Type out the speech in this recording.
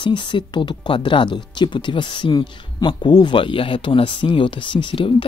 Sem ser todo quadrado, tipo, tivesse assim uma curva e a retona assim, outra assim, seria